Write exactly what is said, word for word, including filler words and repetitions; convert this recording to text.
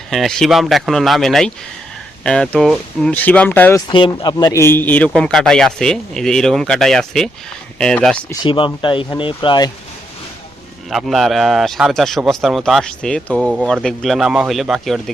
শিবামটা এখনও নামে নাই। তো শিবামটাও সেম আপনার এই এইরকম কাটাই আছে, এই যে এইরকম কাটাই আছে। জাস্ট শিবামটা এখানে প্রায় আপনার সাড়ে চারশো বস্তার মতো আসছে। তো অর্ধেকগুলো নামা হইলে বাকি অর্ধেক।